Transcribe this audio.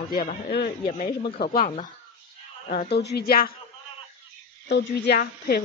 街吧，因为也没什么可逛的，都居家，都居家配合。